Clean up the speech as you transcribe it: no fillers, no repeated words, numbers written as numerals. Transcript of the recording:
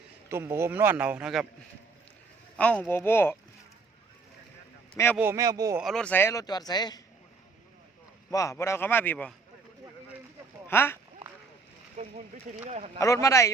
ตุ้มผ้าห่มนอนเอานะครับ เอ้า โบโบ แมวโบ แมวโบ เอารถใส รถจอดใส บ่ได้เอาเข้ามาพี้บ่ ฮะ เอารถมาได้